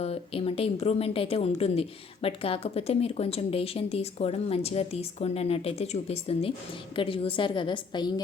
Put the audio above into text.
ఏమంటే ఇంప్రూవ్మెంట్ అయితే ఉంటుంది. బట్ కాకపోతే మీరు కొంచెం డెసిషన్ తీసుకోవడం మంచిగా తీసుకోండి అన్నట్టయితే చూపిస్తుంది. ఇక్కడ చూసారు కదా, స్పైయింగ్.